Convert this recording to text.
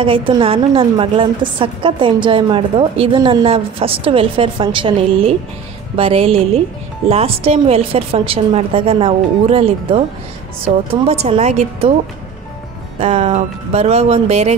ಆಗಾಯಿತು. ನಾನು ನನ್ನ ಮಗಳಂತೂ ಸಖತ್ ಎಂಜಾಯ್ ಮಾಡ್ದು. ಇದು ನನ್ನ first welfare function ಇಲ್ಲಿ ಬರೇಲಿಲಿ. Last time welfare function ಮಾಡಿದಾಗ ನಾವು ಊರಲ್ಲಿದ್ದು. ಸೊ ತುಂಬ ಚೆನ್ನಾಗಿತ್ತು. ಬರುವಾಗ ಒಂದು ಬೇರೆ.